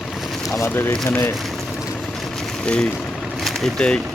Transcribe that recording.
আমাদের এখানে এটাই।